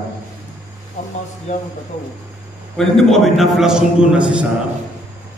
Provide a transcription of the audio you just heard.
Amma siyamu tatawwu. Kɔni ni mɔgɔ bɛ nafila sundon na sisan.